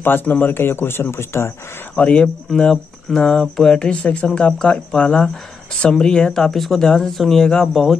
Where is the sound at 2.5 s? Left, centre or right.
Centre.